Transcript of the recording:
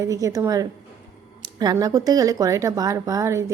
এদিকে তোমার রান্না করতে গেলে কড়াইটা বারবার।